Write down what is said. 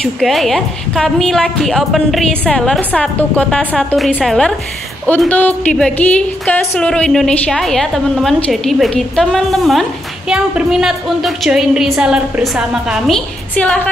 Juga ya. Kami lagi open reseller, satu kota satu reseller untuk dibagi ke seluruh Indonesia ya teman-teman. Jadi bagi teman-teman yang berminat untuk join reseller bersama kami, silahkan.